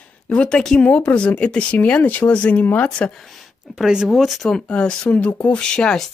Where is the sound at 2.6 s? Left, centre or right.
Left.